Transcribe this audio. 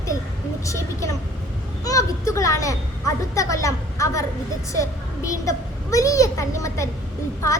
നിക്ഷേപിക്കണം. ആ വിത്തുകളാണ് അടുത്ത കൊല്ലം അവർ വിതച്ച് വീണ്ടും വലിയ തണ്ണിമത്തൻ.